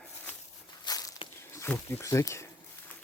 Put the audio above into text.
Çok yüksek.